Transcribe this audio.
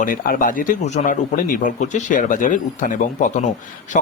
আর বাজেটে ঘোষণার উপরে নির্ভর করছে শেয়ার বাজারের উত্থান এবং পতনও।